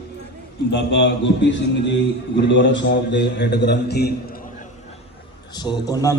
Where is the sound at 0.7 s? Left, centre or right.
Left.